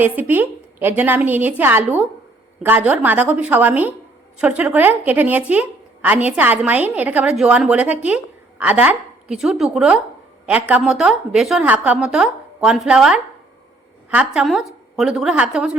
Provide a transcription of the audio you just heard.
Recipe. এর জন্য আমি নিয়ে নিয়েছি আলু, গাজর, বাঁধাকপি সব আমি ছোটো ছোটো করে কেটে নিয়েছি। আর নিয়েছি আজমাইন, এটাকে আমরা জোয়ান বলে থাকি, আদার কিছু টুকরো, 1 কাপ মতো বেসন, হাফ কাপ মতো কর্নফ্লাওয়ার, হাফ চামচ হলুদ গুঁড়ো, হাফ চামচ।